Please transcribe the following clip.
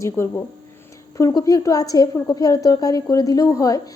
করব। ফুলকপি একটু আছে, ফুলকপি আলুর তরকারি করে দিলেও হয়।